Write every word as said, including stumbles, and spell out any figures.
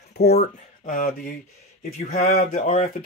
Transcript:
port. Uh, the if you have the R F